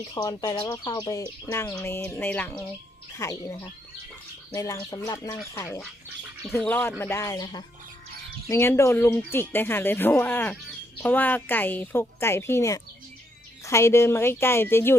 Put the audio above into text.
คอนไปแล้วก็เข้าไปนั่งในรังไข่นะคะ ในรังสำหรับนั่งไข่อะ ถึงรอดมาได้นะคะ ไม่งั้นโดนลุมจิกได้ค่ะเลยเพราะว่าไก่พวกไก่พี่เนี่ย ใครเดินมาใกล้ๆจะหยุด